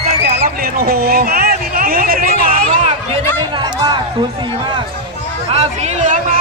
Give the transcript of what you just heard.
ตั้งแต่รับเหรียญโอ้โห ยื้อกันได้นานมากยื้อกันได้นานมากสูสีมาก สีเหลืองมา